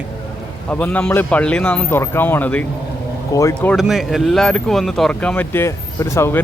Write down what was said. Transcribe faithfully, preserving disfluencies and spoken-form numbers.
അപ്പം നമ്മൾ പള്ളിയിൽ നിന്നാണ് തുറക്കാൻ പോണത്. കോഴിക്കോട് നിന്ന് എല്ലാവർക്കും വന്ന് തുറക്കാൻ പറ്റിയ ഒരു സൗകര്യം.